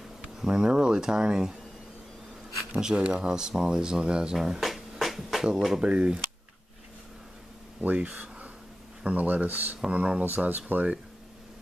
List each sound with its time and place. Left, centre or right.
0.5 s speech: centre
2.8 s speech: centre
4.6 s music: centre
5.9 s speech: right
7.8 s speech: right
9.8 s speech: right
10.2 s speech: right